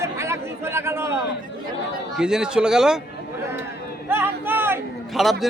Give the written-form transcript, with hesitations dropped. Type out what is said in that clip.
কি জিনিস চলে গেল? খারাপ জিনিস।